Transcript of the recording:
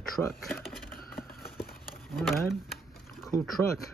Truck. All right, cool truck.